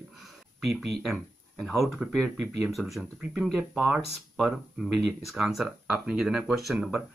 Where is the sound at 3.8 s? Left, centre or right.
Centre.